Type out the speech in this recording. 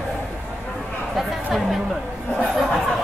That sounds like Three middle names.